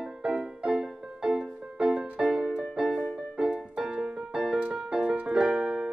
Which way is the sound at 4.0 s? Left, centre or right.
Centre.